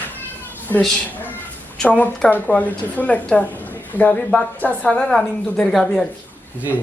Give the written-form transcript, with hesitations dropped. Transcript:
বেশ চমৎকার কোয়ালিটিফুল একটা গাভী, বাচ্চা ছাড়া রানিং দুধের গাভী আর কি। জি।